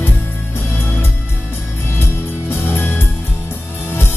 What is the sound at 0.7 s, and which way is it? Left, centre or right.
Music, left.